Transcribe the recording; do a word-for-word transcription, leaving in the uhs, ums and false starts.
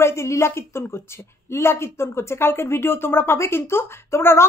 বাড়িতে লীলা কীর্তন করছে, লীলা কীর্তন করছে। কালকের ভিডিও তোমরা পাবে, কিন্তু তোমরা রং।